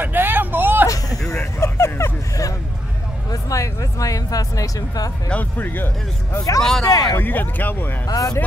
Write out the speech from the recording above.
Damn, boy! Do that goddamn shit, son. Was my impersonation perfect? That was pretty good. That was spot on. Well, you got the cowboy hat. I did.